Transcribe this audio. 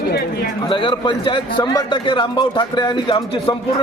नगरपंचायत 100% रामभाऊ ठाकरे आणि आमची संपूर्ण.